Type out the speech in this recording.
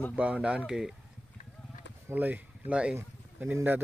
Magbaon daan kay walay laing naninda.